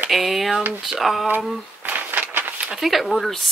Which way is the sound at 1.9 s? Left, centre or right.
Right.